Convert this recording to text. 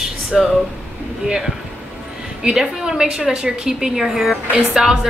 So yeah, you definitely want to make sure that you're keeping your hair in styles that